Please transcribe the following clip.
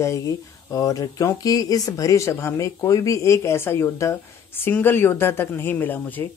जाएगी। और क्योंकि इस भरी सभा में कोई भी एक ऐसा योद्धा, सिंगल योद्धा तक नहीं मिला मुझे।